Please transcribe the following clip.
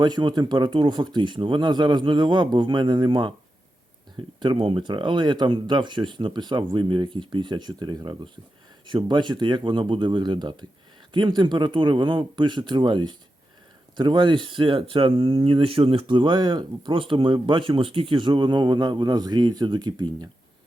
Бачимо температуру фактичну. Вона зараз нульова, бо в мене нема термометра. Але я там дав щось, написав вимір якийсь 54 градуси, щоб бачити, як воно буде виглядати. Крім температури, воно пише тривалість. Тривалість ця ні на що не впливає, просто ми бачимо, скільки ж вона згріється до кипіння.